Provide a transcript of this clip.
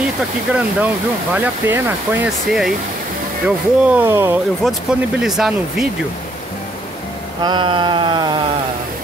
Aqui grandão, viu? Vale a pena conhecer aí. Eu vou disponibilizar no vídeo a